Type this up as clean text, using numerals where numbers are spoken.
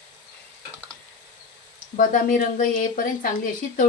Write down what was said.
बदामी रंग येईपर्यंत चांगली अशी तळून.